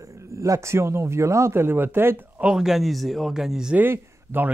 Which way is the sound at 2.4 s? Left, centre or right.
Centre.